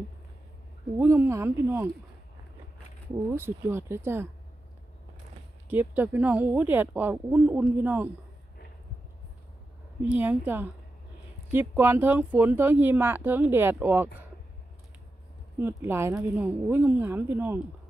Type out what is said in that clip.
โอ้ย งามๆ พี่น้อง โอ้ สุดยอดเลยจ้า เก็บจ้ะพี่น้อง โอ้ แดดออกอุ่นๆ พี่น้อง มีแฮงจ้า คลิปก่อนเทิงฝน เทิงหิมะ เทิงแดดออก งึดหลายนะพี่น้อง โอ้ย งามๆ พี่น้อง